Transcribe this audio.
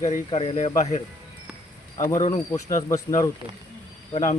कार्यालयाबाहेर आमरण उपोषणास बसणार होतो, पण.